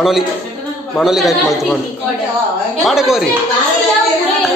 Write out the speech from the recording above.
ಮಣೋಲಿ ಮಣೋಲಿ ಕೈಪ್ ಮಲ್ತು ಪಾಡೆ ಕೋರಿ.